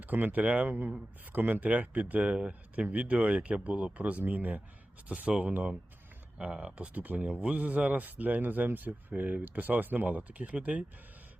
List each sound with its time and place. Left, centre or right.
0.0 s speech: right